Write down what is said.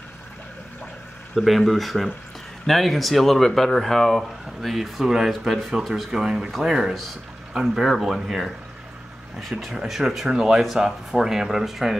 The bamboo shrimp. Now you can see a little bit better how the fluidized bed filter is going. The glare is unbearable in here. I should have turned the lights off beforehand, but I'm just trying to